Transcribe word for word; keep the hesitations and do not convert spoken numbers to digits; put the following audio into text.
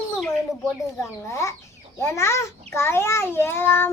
மருந்து போட்டிருக்காங்க. ஏன்னா கரையான் ஏறாம.